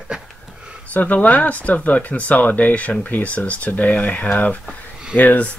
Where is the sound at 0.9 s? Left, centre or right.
Left.